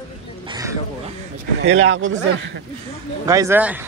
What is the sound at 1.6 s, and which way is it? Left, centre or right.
Speech, right.